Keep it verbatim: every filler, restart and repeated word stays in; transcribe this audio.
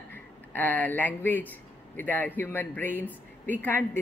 uh, language, with our human brains, we can't.